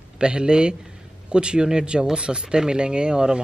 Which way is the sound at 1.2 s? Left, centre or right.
Right.